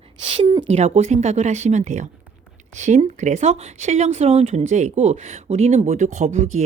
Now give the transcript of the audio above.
신이라고 생각을 하시면 돼요. 신. 그래서 신령스러운 존재이고 우리는 모두 거북이의